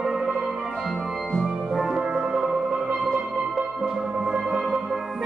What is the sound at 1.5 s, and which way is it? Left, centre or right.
Music, centre.